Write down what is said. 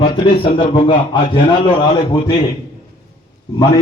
Birthday సందర్భంగా ఆ జనాల్లో రాలేకపోతే మన.